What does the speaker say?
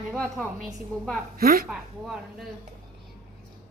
ให้ว่าท้องแม่สิบ่บ่ ฮะ ปากบ่เว้านำเด้อ